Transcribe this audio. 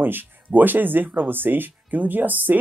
Gostaria de dizer para vocês que no dia 6